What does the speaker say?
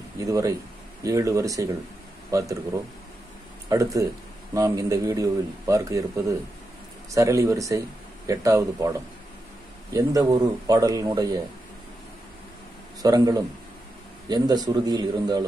இதுவரை 7 வரிசைகள் பார்த்திருக்கிறோம். அடுத்து நாம் இந்த வீடியோவில் பார்க்க இருப்பது சரளி வரிசை 8வது பாடம். எந்த ஒரு பாடலினுடைய ஸ்வரங்களும் எந்த சுருதியில் இருந்தாலும்.